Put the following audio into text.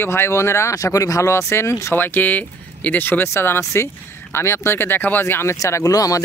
ভাই বোনেরা, আশা করি ভালো আছেন। সবাইকে ঈদের শুভেচ্ছা জানাচ্ছি। আমি আপনাদেরকে দেখাবো আজকে আমের চারাগুলো। আমাদের।